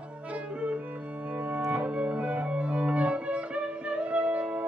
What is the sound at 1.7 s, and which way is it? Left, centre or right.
Music, right.